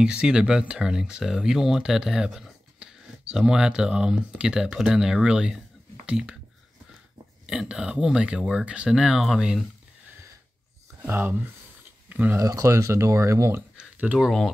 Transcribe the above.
You can see they're both turning, so you don't want that to happen. So I'm gonna have to get that put in there really deep, and we'll make it work. So now, I mean, when I close the door, the door won't.